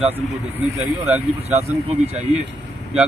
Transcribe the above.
प्रशासन को देखनी चाहिए और एलजी प्रशासन को भी चाहिए। कि।